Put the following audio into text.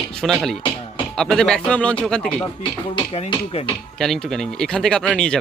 সোনাখালী। হ্যাঁ। আপনাদের maximum launch ওখান থেকেই? আমরা পিক করবো Canning to Canning. Canning to Canning, এখান থেকে আপনারা নিয়ে যাবেন।